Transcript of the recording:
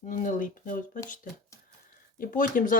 Ну, не липне, ось бачите. І потім.